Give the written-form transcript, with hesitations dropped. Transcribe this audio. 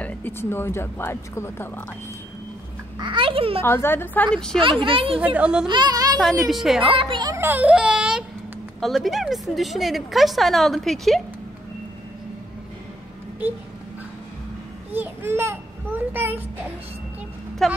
Evet, içinde oyuncak var, çikolata var. Azra'cığım sen de bir şey alabilirsin. Hadi alalım. Sen de bir şey al. Alabilir misin? Düşünelim. Kaç tane aldın peki? Bundan istemiştim. Tamam.